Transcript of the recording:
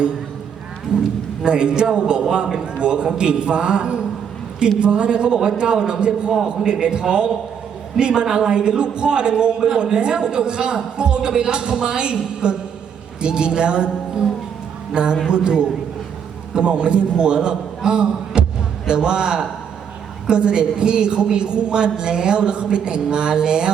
ไหนเจ้าบอกว่าเป็นผัวของกิ่งฟ้า กิ่งฟ้าเนี่ยเขาบอกว่าเจ้าน่ะไม่ใช่พ่อของเด็กในท้อง นี่มันอะไรกันลูกพ่อเนี่ยงงไปหมดแล้ว เจ้าข้าพระองค์จะไปรับทำไม ก็จริงๆแล้ว นางพูดถูกกระหม่อมไม่ใช่ผัวหรอก แต่ว่าก็เสด็จพี่เขามีคู่หมั่นแล้ว แล้วเขาไปแต่งงานแล้ว